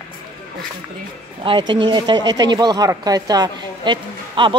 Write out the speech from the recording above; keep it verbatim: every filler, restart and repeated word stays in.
Посмотри. А это не, это, это не болгарка, это, это... А,